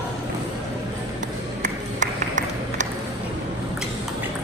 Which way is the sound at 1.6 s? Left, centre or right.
Right.